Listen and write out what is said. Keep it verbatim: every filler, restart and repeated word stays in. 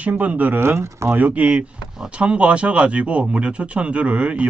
분들은 어, 여기 어, 참고하셔가지고 무료 추천주를.